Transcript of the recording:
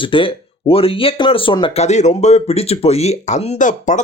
ஒரு இயக்குனர் சொன்ன கதை ரொம்பவே பிடிச்சு போய் அந்த படத்தை.